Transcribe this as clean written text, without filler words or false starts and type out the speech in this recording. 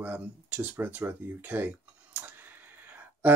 spread throughout the UK.